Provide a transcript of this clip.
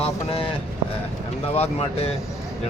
આપને અમદાવાદ માટે.